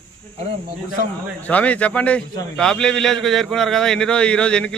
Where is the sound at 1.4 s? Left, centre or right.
Centre.